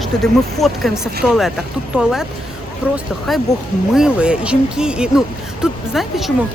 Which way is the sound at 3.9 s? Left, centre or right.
Centre.